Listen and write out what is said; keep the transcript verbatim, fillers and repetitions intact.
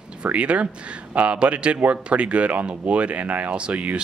for either, uh, but it did work pretty good on the wood, and I also used